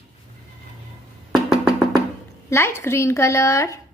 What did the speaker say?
Light green color.